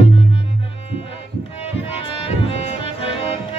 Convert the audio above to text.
(no speech)